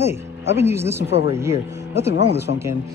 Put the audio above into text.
Hey, I've been using this one for over a year. Nothing wrong with this foam cannon.